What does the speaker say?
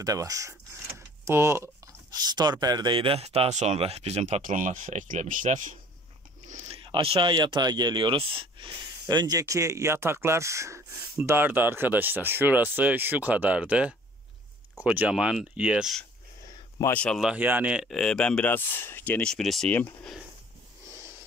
Var. Bu stor perdeyi de daha sonra bizim patronlar eklemişler. Aşağı yatağa geliyoruz. Önceki yataklar dardı arkadaşlar. Şurası şu kadardı. Kocaman yer. Maşallah yani ben biraz geniş birisiyim.